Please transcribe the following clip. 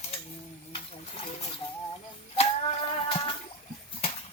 Satchidananda.